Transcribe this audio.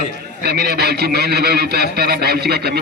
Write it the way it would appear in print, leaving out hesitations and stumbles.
कमी नाही बॉलची. महेंद्र गौर इथं असताना बॉलची काय कमी.